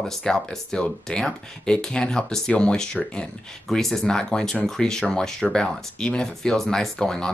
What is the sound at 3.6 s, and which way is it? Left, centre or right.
Speech, centre.